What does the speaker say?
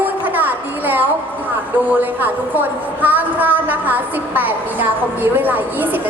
พูดขนาดนี้แล้วอยากดูเลยค่ะทุกคนห้ามพลาดนะคะ 18 มีนาคมนี้เวลา 20